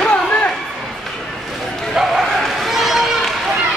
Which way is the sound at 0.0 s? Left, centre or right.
Left.